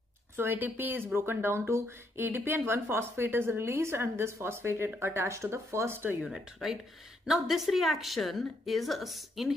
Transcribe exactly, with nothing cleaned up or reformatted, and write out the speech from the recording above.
So A T P is broken down to A D P and one phosphate is released, and this phosphate is attached to the first unit, right? Now this reaction is in